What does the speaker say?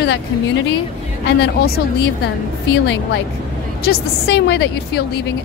That community, and then also leave them feeling like just the same way that you'd feel leaving.